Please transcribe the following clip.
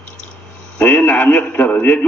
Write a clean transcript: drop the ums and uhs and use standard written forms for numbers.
اي نعم يقترض.